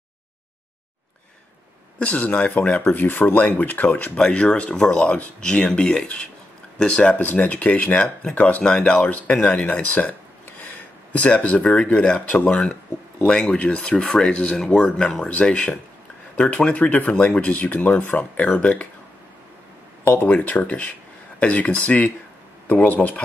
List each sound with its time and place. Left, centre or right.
2.0 s speech: left
2.9 s speech: left; by 6.2 s centre
7.3 s speech: left
8.6 s speech: centre; by 10.1 s left
10.6 s a sound: left
11.7 s speech: left
20.2 s speech: left